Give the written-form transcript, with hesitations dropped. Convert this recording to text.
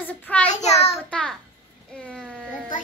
Surprise for Pata.